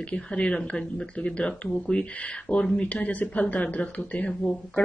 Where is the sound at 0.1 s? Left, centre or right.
Left.